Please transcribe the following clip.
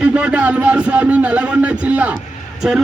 కోట అల్వార్ స్వామి, నల్గొండ జిల్లా.